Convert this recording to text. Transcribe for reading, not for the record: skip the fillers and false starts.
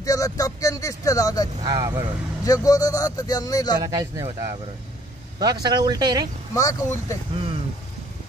त्याला टपक्यान दिसत लागत. हा, बरोबर. जे गोर राहत त्यांना नाही लागत. त्याला काहीच नाही होत. हा, बरोबर. तो सगळं उलट आहे रे. माक उलट. हम्म.